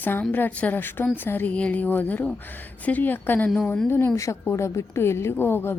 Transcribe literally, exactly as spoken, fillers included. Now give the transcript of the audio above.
ಸಾಮ್ರಾಟ್ sir ಅಷ್ಟೊಂದು ಸಾರಿ ಹೇಳಿ ಹೋದರೂ ಸಿರಿ ಅಕ್ಕನನ್ನು ಒಂದು ನಿಮಿಷ ಕೂಡ ಬಿಟ್ಟು ಎಲ್ಲಿಗೂ ಹೋಗ.